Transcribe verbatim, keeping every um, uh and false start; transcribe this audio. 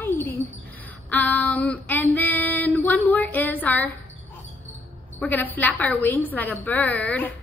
Hiding. Um, and then one more is our, we're gonna flap our wings like a bird.